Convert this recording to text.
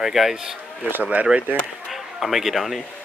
Alright guys, there's a ladder right there. I'm gonna get on it.